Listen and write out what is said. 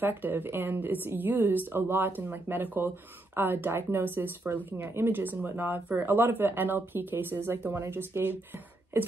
Effective, and it's used a lot in like medical diagnosis for looking at images and whatnot for a lot of the NLP cases like the one I just gave. It's